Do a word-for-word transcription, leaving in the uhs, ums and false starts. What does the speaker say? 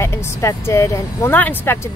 Inspected and, well, not inspected.